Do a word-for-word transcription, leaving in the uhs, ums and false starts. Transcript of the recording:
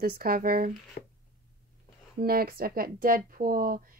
This cover. Next, I've got Deadpool.